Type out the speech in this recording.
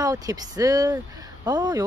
팁스.